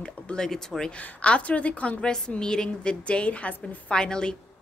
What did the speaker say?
Obligatory. After the Congress meeting, the date has been finally